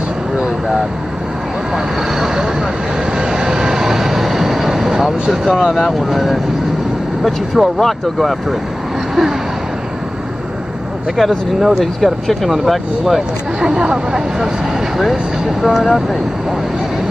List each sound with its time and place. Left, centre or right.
2.1 s speech: centre
3.2 s vehicle: centre
5.3 s speech: centre
11.1 s speech: centre
13.6 s speech: centre
15.6 s speech: centre